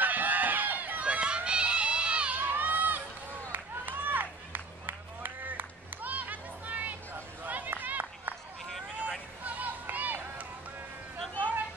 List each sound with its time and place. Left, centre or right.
0.0 s run: right
1.0 s a sound: right
2.4 s run: right
3.5 s music: right
7.4 s run: right
9.4 s a sound: right